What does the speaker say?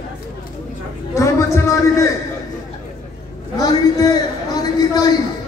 Tombo cela dite. Naring dite, naring tai.